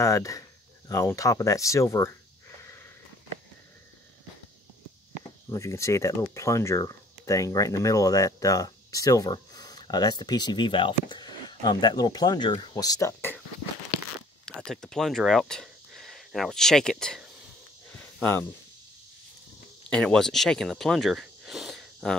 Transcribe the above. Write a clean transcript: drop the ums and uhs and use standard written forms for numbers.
On top of that silver, I don't know if you can see it, that little plunger thing right in the middle of that silver. That's the PCV valve. That little plunger was stuck. I took the plunger out and I would shake it. And it wasn't shaking the plunger.